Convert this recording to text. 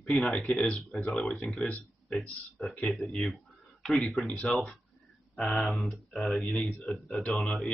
P90 kit is exactly what you think it is. It's a kit that you 3D print yourself, and you need a donor.